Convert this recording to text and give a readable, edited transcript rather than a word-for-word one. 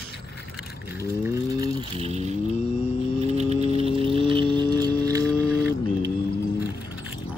1, 2,